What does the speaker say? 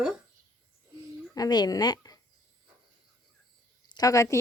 มาเล่นแนะ เขาก็